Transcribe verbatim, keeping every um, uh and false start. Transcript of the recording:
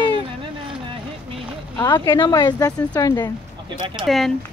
Na, na, na, na, hit me, hit me. Ah, okay, no more. It's Dustin's turn then. Okay, back it up. Then.